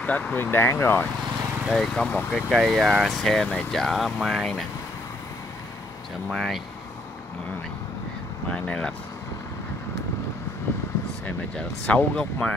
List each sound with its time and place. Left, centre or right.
0.0 s speech: centre
1.7 s speech: centre
2.5 s speech: centre
6.3 s speech: centre
8.5 s speech: centre
11.5 s speech: centre